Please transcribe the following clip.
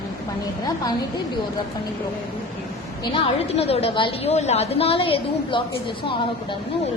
பண்ணிடுறேன். பண்ணிட்டு இப்படி ஒரு ரப் பண்ணிக்கிறோம். ஏன்னா அழுத்துனதோட வலியோ இல்லை அதனால எதுவும் பிளாக்கேஜஸும் ஆகக்கூடாதுன்னு ஒரு.